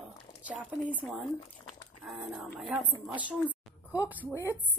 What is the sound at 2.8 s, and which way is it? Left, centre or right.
Speech, centre.